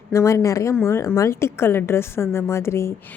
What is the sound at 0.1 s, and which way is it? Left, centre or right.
A woman's voice, centre.